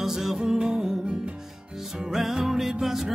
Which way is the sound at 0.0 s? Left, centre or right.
Centre.